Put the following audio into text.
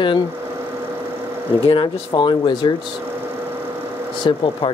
And again, I'm just following Wizards. Simple.